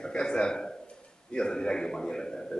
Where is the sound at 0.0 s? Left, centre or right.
Centre.